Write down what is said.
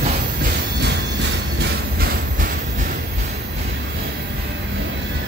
(no speech)